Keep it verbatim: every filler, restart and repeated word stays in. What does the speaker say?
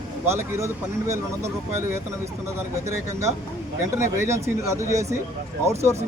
వాళ్ళకి ఈరోజు పన్నెండు వేల రెండు వందల రూపాయలు వేతనం ఇస్తున్న దానికి వ్యతిరేకంగా వెంటనే ఏజెన్సీని రద్దు చేసి అవుట్సోర్సింగ్.